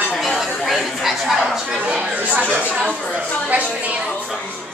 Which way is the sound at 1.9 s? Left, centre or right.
Centre.